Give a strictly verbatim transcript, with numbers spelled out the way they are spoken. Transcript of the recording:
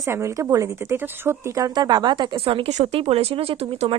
স্যামুয়েলকে বলে দিতে। তো এটা সত্যি, কারণ তার বাবা তাকে, স্বামীকে সত্যিই বলেছিল যে তুমি তোমার।